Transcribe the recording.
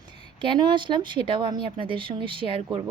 কেন আসলাম সেটাও আমি আপনাদের সঙ্গে শেয়ার করব।